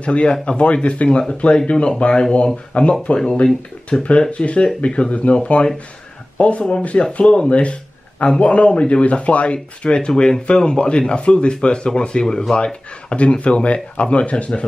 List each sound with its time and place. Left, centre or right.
0.0 s speech: left